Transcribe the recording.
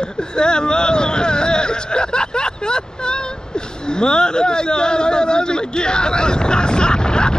Você é louco, mano. Mano do céu, olha essa última aqui.